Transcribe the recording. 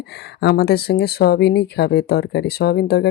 আমাদের সঙ্গে সয়াবিনই খাবে তরকারি, সয়াবিন তরকারি।